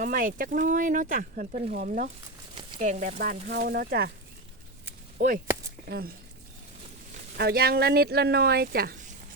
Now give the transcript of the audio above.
หน่อไม้จักหน้อยเนาะจ้ะให้เพิ่นหอมเนาะ แกงแบบบ้านเฮาเนาะจ้ะ โอ้ย เอาอย่างละนิดละน้อยจ้ะ